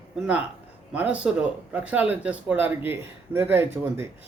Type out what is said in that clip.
ఉన్న మనస్సును ప్రక్షాళన చేసుకోవడానికి నిర్ణయించుకుంది.